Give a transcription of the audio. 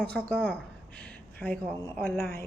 เขาก็ ขายของออนไลน์